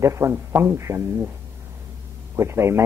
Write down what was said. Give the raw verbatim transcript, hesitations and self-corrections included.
Different functions which they may.